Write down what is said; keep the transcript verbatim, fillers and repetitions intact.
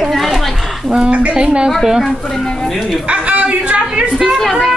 Well, he knows, girl. Uh-oh, you dropping your stuff.